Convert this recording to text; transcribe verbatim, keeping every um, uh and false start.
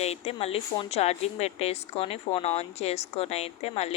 అయితే మళ్ళీ phone charging పెట్టేసుకొని, ఫోన్ ఆన్ చేసుకొని అయితే మళ్ళీ.